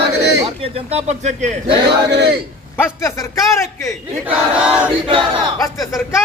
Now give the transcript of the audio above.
ಭಾರತೀಯ ಜನತಾ ಪಕ್ಷಕ್ಕೆ. ಭ್ರಷ್ಟ ಸರ್ಕಾರಕ್ಕೆ, ಭ್ರಷ್ಟ ಸರ್ಕಾರ.